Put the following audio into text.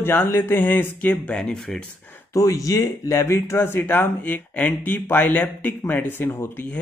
जान लेते हैं इसके बेनिफिट्स। तो ये लेवेटिरासिटाम एक एंटीपाइलेप्टिक मेडिसिन होती है।